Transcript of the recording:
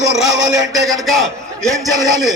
రావాలి అంటే కనుక ఏం జరగాలి?